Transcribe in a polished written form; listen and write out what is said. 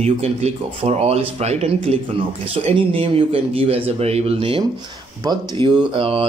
You can click for all sprite and click on OK. So any name you can give as a variable name, but you